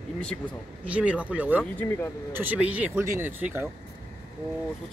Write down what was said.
임시 구성. 이지미로 바꾸려고요? 이지미가 저 집에 이지미 골드 있는데 드릴까요? 오, 좋죠.